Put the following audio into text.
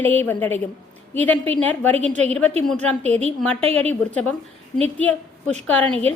நிலையை வந்தடையும். இதன் பின்னர் வருகின்ற 23ஆம் தேதி மட்டையடி உற்சவம் நித்திய புஷ்கரணியில்.